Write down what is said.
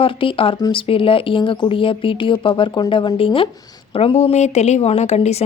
40 RPM ஸ்பீடில் இயங்கக்கூடிய PTO power கொண்ட வண்டிங்க. ரொம்பவுமே தெளிவான கண்டிஷன்.